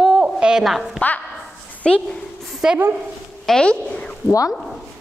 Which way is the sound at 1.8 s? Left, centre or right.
Centre.